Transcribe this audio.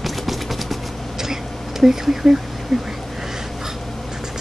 Come here. Come here, come here, come here, come here, come here.